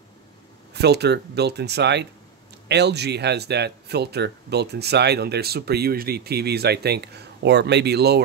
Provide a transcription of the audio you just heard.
filter built inside. LG has that filter built inside on their Super UHD TVs, I think, or maybe lower.